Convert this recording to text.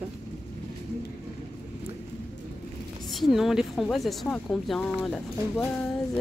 Sinon, les framboises, elles sont à combien? La framboise,